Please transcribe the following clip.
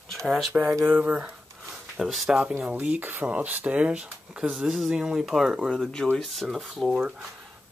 Trash bag over that was stopping a leak from upstairs, because this is the only part where the joists in the floor